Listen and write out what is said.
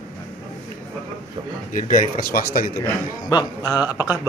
Jadi driver swasta gitu, Bang. Bang, apakah